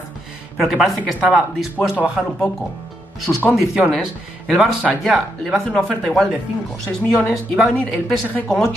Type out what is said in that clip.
pero que parece que estaba dispuesto a bajar un poco sus condiciones. El Barça ya le va a hacer una oferta igual de 5 o 6 millones y va a venir el PSG con